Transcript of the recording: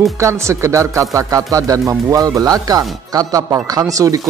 Bukan sekedar kata-kata dan membual belakang, kata Park Hang-seo.